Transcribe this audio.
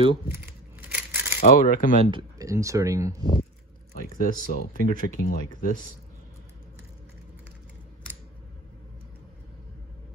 I would recommend inserting like this, so finger tricking like this.